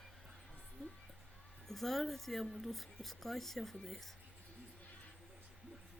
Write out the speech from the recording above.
Зараз я буду спускатися вниз.